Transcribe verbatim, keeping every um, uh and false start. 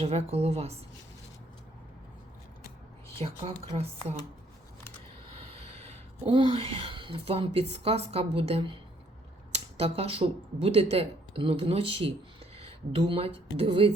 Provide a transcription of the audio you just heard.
Живе коло вас. Яка краса! Ой, вам підсказка буде така, що будете, ну, вночі думати, дивитися.